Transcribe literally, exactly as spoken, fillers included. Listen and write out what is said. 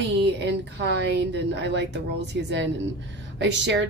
And kind, and I like the roles he's in, and I shared.